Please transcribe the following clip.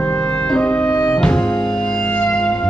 (no speech)